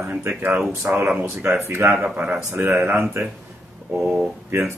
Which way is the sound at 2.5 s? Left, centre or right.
Right.